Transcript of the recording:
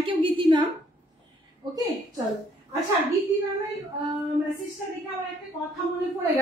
You Giti ma'am. Okay, চলো। আচ্ছা, গীতি ম্যামের মেসেজটা দেখে আমার একটা কথা মনে পড়ে গেল।